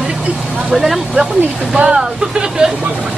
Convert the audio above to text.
Wala lang, wala ko nagitubag. Tubag man.